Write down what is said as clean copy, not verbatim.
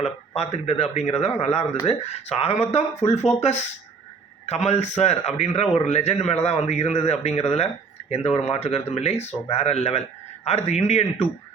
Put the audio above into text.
பார்த்துக்கிட்டது அப்படிங்கிறதெல்லாம் நல்லா இருந்தது. ஸோ ஆக மொத்தம் full focus Kamal sir அப்படின்ற ஒரு லெஜெண்ட் மேலே தான் வந்து இருந்தது அப்படிங்கிறதுல எந்த ஒரு மாற்று கருத்தும் இல்லை. ஸோ வேற லெவல். அடுத்து இந்தியன் 2.